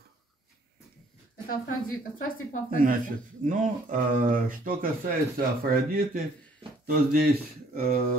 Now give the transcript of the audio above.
Это Афродита, страсти по Афродите. Значит, ну, что касается Афродиты, то здесь